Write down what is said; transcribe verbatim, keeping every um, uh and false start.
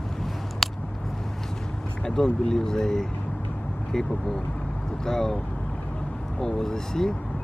I don't believe they capable to travel over the sea.